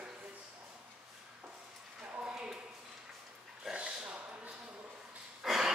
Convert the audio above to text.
It's, yeah, okay. Shut up, I just wanna look.